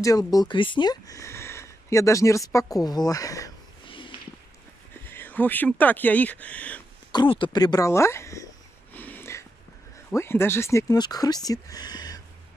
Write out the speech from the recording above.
Дело было к весне. Я даже не распаковывала. В общем, так я их круто прибрала. Ой, даже снег немножко хрустит.